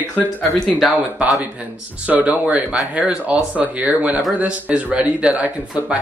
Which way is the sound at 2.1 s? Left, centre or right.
Centre.